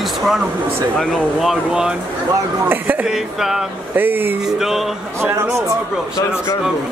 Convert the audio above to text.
These Toronto people say. I know, Wagwan. Wagwan. Hey, fam. Hey. Still, shout out Scarborough. Shout out Scarborough.